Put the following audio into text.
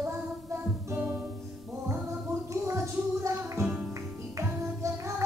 Vas andando, mojada por tu hachura, gitana que nada.